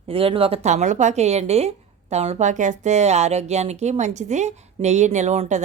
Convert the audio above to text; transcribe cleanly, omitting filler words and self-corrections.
ఇదిగోండి ఒక తమలపాకు వేయండి. తమలపాకు వేస్తే ఆరోగ్యానికి మంచిది, నెయ్యి నిల్వ ఉంటుంది.